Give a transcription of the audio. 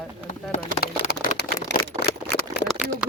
ಅಂತ ನಾನು ಹೇಳ್ತೀನಿ. ಪ್ರತಿಯೊಬ್ಬರು.